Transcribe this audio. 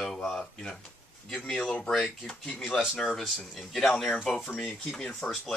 So, you know, give me a little break, keep me less nervous, and get down there and vote for me and keep me in first place.